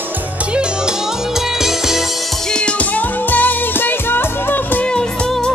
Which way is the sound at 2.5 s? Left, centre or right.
Left.